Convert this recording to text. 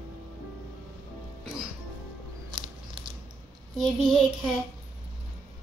ये भी एक है।